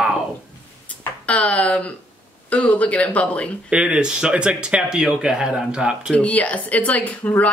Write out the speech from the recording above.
Ooh, look at it bubbling. It is so, it's like tapioca head on top too. Yes, it's like